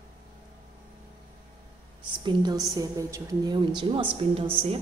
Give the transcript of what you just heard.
Spindle shape ei chu neu in chin maw, spindle shape.